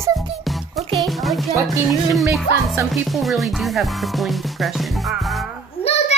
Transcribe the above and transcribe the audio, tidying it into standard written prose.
Something? Okay. Joaquin, you shouldn't make fun. Some people really do have crippling depression. No,